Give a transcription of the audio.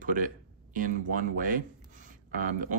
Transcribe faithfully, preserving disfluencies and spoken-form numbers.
Put it in one way. Um, the